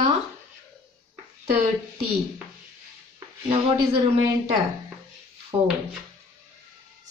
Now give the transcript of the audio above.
Are 30. Now what is the remainder? 4.